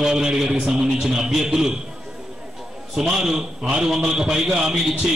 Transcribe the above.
నాయుడు గారికి సంబంధించిన అభ్యర్థులు సుమారు 600కు పైగా హామీలు ఇచ్చి.